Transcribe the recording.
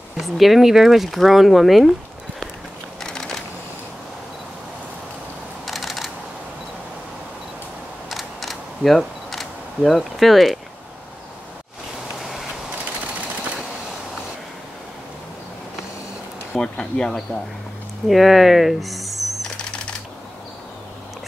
It's giving me very much grown woman. Yep. Yep. Feel it. More time. Yeah, like that. Yes.